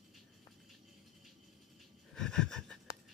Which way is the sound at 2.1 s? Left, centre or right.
Centre.